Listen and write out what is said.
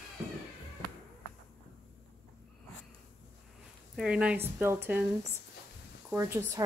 Very nice built-ins, gorgeous.